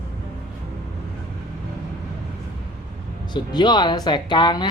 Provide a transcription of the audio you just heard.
สุดยอดนะแสกกลางนะ